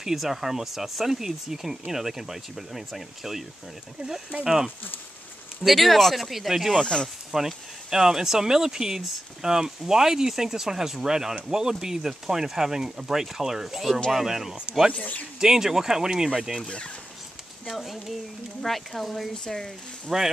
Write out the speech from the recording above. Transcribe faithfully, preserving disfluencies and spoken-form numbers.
Centipedes are harmless to us. Centipedes, you can, you know, they can bite you, but I mean, it's not going to kill you or anything. They, they um, they, they do, do have centipede that They do walk kind of funny. Um, and so millipedes, um, why do you think this one has red on it? What would be the point of having a bright color for a wild animal? What? Danger. Danger. What kind? What do you mean by danger? Don't eat me. Bright colors are... Right.